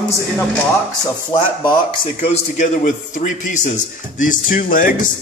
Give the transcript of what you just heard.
Comes in a box, a flat box. It goes together with three pieces. These two legs.